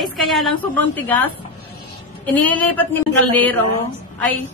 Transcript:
Guys, kaya lang sobrang tigas. Inililipat ni kaldero. Ay,